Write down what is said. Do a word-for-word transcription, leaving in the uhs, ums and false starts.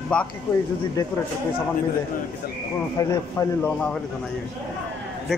बाकी कोई যদি डेकोरेटर कोई सामान मिले, कोनो फाइले फाइले लो ना फाइले तो नहीं।